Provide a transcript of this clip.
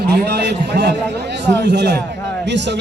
निर्णायक हाफ सुरू झालाय. मी सगळ्या.